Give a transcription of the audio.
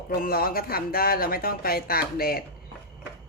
ลมร้อนก็ทำได้เราไม่ต้องไปตากแดด